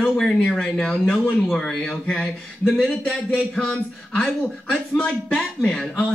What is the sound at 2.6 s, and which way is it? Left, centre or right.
A man's voice, centre.